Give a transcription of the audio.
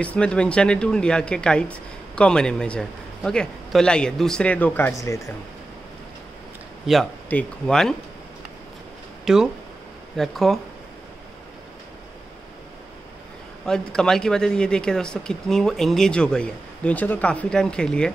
इसमें द्विंशा ने ढूंढ लिया कि kites common image है। ओके, तो लाइए दूसरे दो कार्ड्स लेते हैं। या टेक 1 2 रखो। और कमाल की बात है ये देखिए दोस्तों कितनी वो एंगेज हो गई है। द्विंशा तो काफ़ी टाइम खेली है।